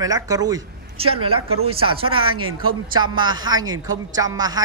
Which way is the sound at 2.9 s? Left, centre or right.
Centre.